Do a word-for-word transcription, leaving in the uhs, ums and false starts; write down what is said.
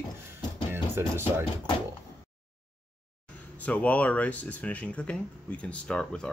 And set it aside to cool. So while our rice is finishing cooking, we can start with our